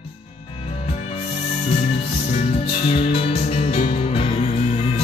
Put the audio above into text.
쓴웃음 지어보네.